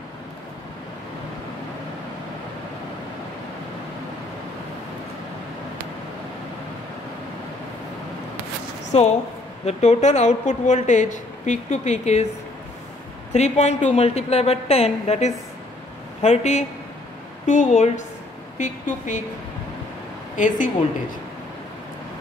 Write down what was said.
So the total output voltage peak to peak is 3.2 multiplied by 10, that is 32 volts peak to peak AC voltage.